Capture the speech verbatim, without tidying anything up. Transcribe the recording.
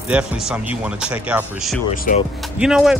Definitely something you want to check out for sure. So, you know what?